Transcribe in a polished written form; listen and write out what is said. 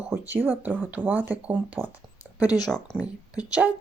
Хотіла приготувати компот. Пиріжок мій печеться.